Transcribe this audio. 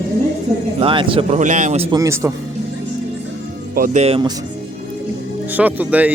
Давайте ще прогуляємось по місту. Подивимось, що тут де.